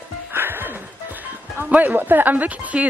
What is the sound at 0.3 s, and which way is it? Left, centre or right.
Music, right.